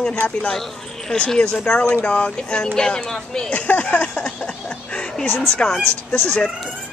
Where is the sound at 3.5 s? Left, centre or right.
Left.